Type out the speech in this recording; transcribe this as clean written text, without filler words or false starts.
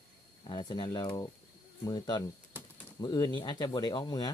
ສະນັ້ນແລ້ວ ມື້ອື່ນນີ້ອາດຈະບໍ່ໄດ້ອອກເມືອ.